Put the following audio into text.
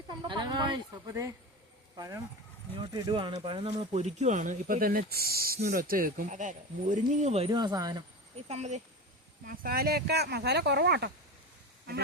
Hello guys, അപ്പൊ ദേ പഴം ഇങ്ങോട്ട് ഇടുവാണ്. പഴം നമ്മൾ പൊരിക്കുവാണ്. ഇപ്പൊ തന്നെ എന്നൊരു ഒച്ച കേൾക്കും, മൊരിഞ്ഞിങ്ങ് വരും ആ സാധനം. ഈ നമ്മള് മസാലയൊക്കെ, മസാല കുറവാട്ടോ.